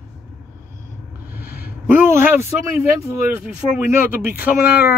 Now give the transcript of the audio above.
We will have so many ventilators before we know it, they'll be coming out our